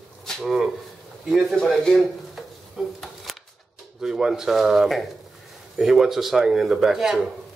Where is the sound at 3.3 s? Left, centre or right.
Centre.